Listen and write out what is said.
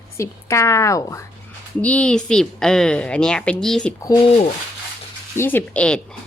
19 20 เออ อันเนี้ยเป็น20คู่21